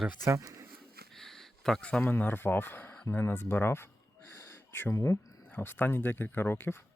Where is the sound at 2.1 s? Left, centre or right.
Left.